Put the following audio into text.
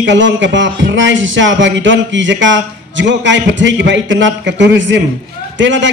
Ka long kaba phyrnai shisha ba ngi don ki jaka jngohkai pyrthei kiba itynnad ka tourism. Te lada